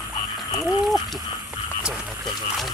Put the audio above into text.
Ub,